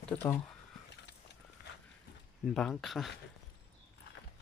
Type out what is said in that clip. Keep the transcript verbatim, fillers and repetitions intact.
Da, da. In Banken.